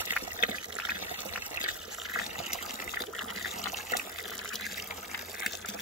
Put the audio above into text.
(no speech)